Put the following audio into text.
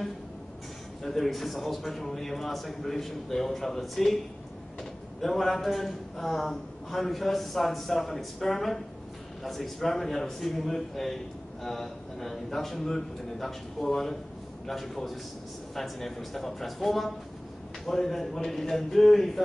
That there exists a whole spectrum of EMR. Second prediction, they all travel at c. Then what happened? Heinrich Hertz decided to set up an experiment. That's the experiment. He had a receiving loop, an induction loop with an induction coil on it. Induction coil is just a fancy name for a step-up transformer. What did he then do? He